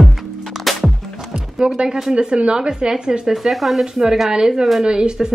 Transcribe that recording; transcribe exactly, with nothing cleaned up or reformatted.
Mogu da vam kažem da sam mnogo srećna što je sve konačno organizovano i što sam